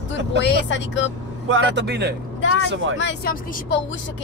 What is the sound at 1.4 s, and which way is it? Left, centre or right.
A man's voice, right.